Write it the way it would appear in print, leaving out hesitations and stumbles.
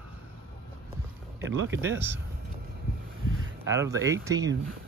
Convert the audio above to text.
And look at this. Out of the 18